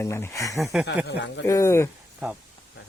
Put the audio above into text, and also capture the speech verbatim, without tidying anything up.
นึ่งนะเนี่ย ข้างหลังก็ เออ ครับ